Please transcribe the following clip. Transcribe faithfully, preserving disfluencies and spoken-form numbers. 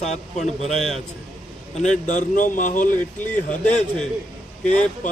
સાત પણ ભરાયા છે અને ડરનો માહોલ એટલી હદે છે કે.